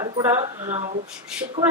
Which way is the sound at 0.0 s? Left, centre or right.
Centre.